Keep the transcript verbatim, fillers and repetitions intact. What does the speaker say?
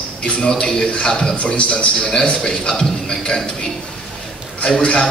If not, it happened, for instance, if an earthquake happened in my country, I would have.